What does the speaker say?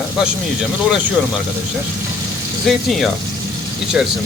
Başımı yiyeceğim. Böyle uğraşıyorum arkadaşlar. Zeytinyağı içerisinde.